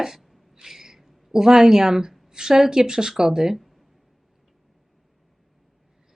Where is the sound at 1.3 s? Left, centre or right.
Centre.